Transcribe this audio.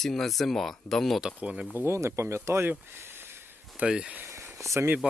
Осінна зима. Давно такого не було, не пам'ятаю. Та й самі.